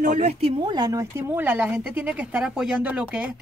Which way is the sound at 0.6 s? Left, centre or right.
Right.